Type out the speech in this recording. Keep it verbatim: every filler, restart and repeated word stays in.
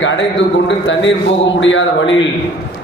அடைத்து கொண்டு தண்ணீர் போக முடியாத வழியில்.